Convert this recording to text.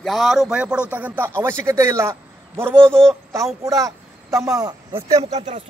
ಯಾರೂ ಭಯಪಡತಕ್ಕಂಥ ಅವಶ್ಯಕತೆ ಇಲ್ಲ, ಬರ್ಬೋದು. ತಾವು ಕೂಡ ತಮ್ಮ ರಸ್ತೆ ಮುಖಾಂತರ.